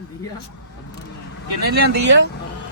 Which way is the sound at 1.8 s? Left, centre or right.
Right.